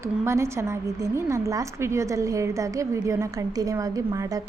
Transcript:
ತುಂಬಾ ಚೆನ್ನಾಗಿದ್ದೀನಿ. ನಾನು ಲಾಸ್ಟ್ ವಿಡಿಯೋದಲ್ಲಿ ಹೇಳಿದಾಗೆ ವಿಡಿಯೋನ ಕಂಟಿನ್ಯೂ ಆಗಿ ಮಾಡೋಕ್ಕೆ.